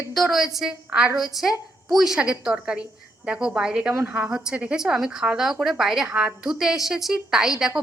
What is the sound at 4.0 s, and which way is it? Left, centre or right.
A woman's voice, right.